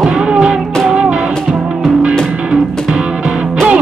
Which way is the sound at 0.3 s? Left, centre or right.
Centre.